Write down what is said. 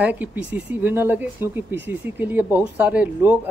है कि पीसीसी भी न लगे, क्योंकि पीसीसी के लिए बहुत सारे लोग।